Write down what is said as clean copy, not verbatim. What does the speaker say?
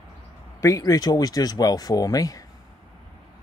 Beetroot always does well for me.